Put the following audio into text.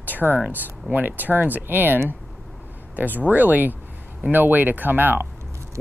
Turns. When it turns in, there's really no way to come out.